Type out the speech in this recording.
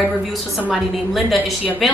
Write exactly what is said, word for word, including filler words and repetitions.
Reviews for somebody named Linda. Is she available?